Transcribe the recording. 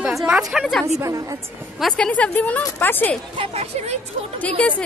মাঝখানে চাপ দিবা না। মাঝখানে চাপ দিব না, পাশে। হ্যাঁ, পাশে ওই ছোট। ঠিক আছে।